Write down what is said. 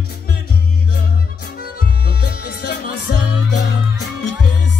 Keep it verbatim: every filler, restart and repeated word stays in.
Bienvenida, noté que está más alta y que es.